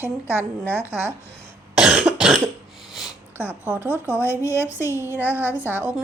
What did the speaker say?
ช่นกันนะคะ กราบขอโทษขออภัยพี่ FC นะคะพี่สาองค์